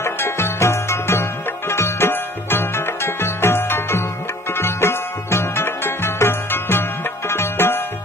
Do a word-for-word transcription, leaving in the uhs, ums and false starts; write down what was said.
(no speech)